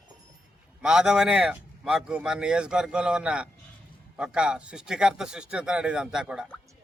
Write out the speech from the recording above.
మాధవ్ అనే మాకు మన నియోజకవర్గంలో ఉన్న ఒక సృష్టికర్త సృష్టిస్తున్నాడు ఇదంతా కూడా.